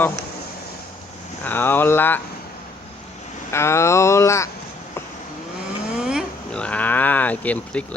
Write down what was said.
เอาละ เอาละ มาเกมพลิก